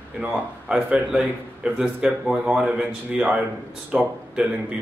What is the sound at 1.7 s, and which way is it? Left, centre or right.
A man's voice, centre.